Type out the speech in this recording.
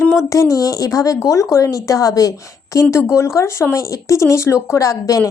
মধ্যে নিয়ে এভাবে গোল করে নিতে হবে। কিন্তু গোল করার সময় একটি জিনিস লক্ষ্য রাখবেন।